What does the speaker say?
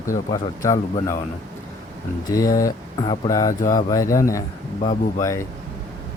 કર્યો પાછો ચાલુ બનાવવાનો. અને જે આપણા જો આ ભાઈ રહ્યા ને બાબુભાઈ.